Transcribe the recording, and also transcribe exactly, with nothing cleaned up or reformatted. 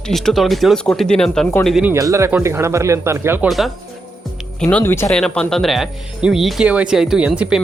ಇಷ್ಟೊತ್ತೊಳಗೆ ತಿಳಿಸ್ಕೊಟ್ಟಿದ್ದೀನಿ ಅಂತ ಅಂದ್ಕೊಂಡಿದ್ದೀನಿ. ಎಲ್ಲರ ಅಕೌಂಟಿಗೆ ಹಣ ಬರಲಿ ಅಂತ ನಾನು ಕೇಳ್ಕೊಳ್ತಾ, ಇನ್ನೊಂದು ವಿಚಾರ ಏನಪ್ಪ ಅಂತಂದರೆ, ನೀವು E K Y C ಆಯಿತು, N C P.